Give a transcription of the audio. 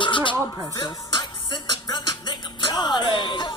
They're all precious.